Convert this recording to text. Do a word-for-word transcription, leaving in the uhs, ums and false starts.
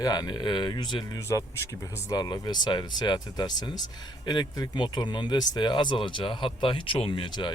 Yani yüz elli yüz altmış gibi hızlarla vesaire seyahat ederseniz elektrik motorunun desteği azalacağı, hatta hiç olmayacağı.